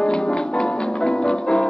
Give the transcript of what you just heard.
(no speech)